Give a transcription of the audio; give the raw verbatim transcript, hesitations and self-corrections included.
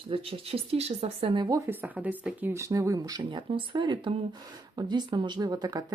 Частіше за все не в офісах, а десь в такій більш невимушеній атмосфері, тому от дійсно можливо така.